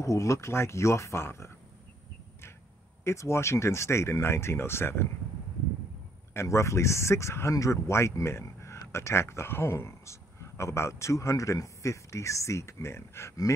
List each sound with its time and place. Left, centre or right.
0.0 s speech: left
3.0 s speech: left
6.3 s speech: left